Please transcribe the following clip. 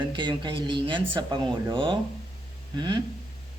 Kayong kahilingan sa Pangulo? Hmm?